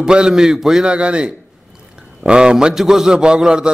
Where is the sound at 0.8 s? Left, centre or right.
Right.